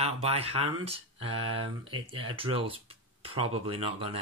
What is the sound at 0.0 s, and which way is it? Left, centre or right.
Speech, centre.